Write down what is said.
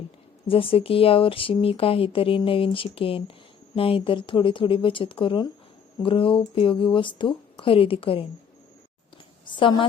जसं की यावर्षी मी काहीतरी नवीन शिकेन, नाहीतर थोडी थोडी बचत करून गृहउपयोगी वस्तू खरेदी करेन. समाज.